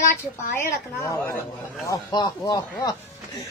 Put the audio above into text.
छिपाए रखना। वाह वाह वाह।